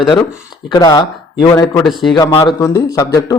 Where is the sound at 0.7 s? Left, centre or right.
Centre.